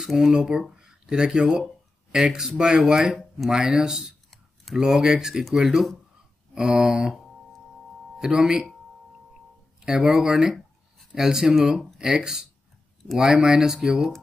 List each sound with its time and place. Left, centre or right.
0.0 s speech: centre
8.2 s speech: centre
9.8 s speech: centre